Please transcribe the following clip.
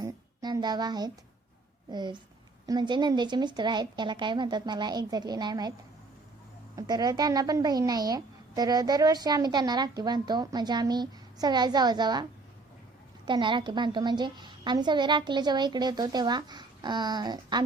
नंदावा आहेत, म्हणजे नंदेचे मिस्टर आहेत. याला काय म्हणतात मला एक्झॅक्टली नाही माहीत. तर त्यांना पण बहीण नाही आहे. तर दरवर्षी आम्ही त्यांना राखी बांधतो. म्हणजे आम्ही सगळ्या जावा जावा त्यांना राखी बांधतो. म्हणजे आम्ही सगळे राखीला जेव्हा इकडे येतो तेव्हा आम्ही.